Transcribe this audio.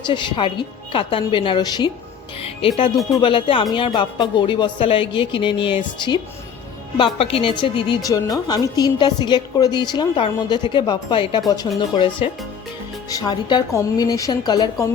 হচ্ছে শাড়ি, কাতান বেনারসি। এটা দুপুরবেলাতে আমি আর বাপ্পা গৌরী বস্ত্রালয়ে গিয়ে কিনে নিয়ে এসেছি। বাপ্পা কিনেছে দিদির জন্য। আমি তিনটা সিলেক্ট করে দিয়েছিলাম, তার মধ্যে থেকে বাপ্পা এটা পছন্দ করেছে। শাড়িটার কম্বিনেশন, কালার।